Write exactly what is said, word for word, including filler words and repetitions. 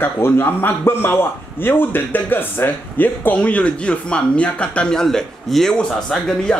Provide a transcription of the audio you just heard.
Ko nyo amagbe ma wa ye wo dede ge ze ye kɔ ŋu yi le dzi le fi ma mia katã mia le ye wo zaza ge ne ya.